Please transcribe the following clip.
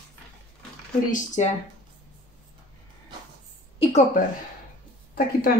Liście i koper. Taki